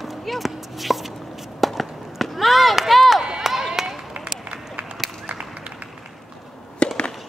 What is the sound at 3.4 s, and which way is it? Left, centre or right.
Run, centre.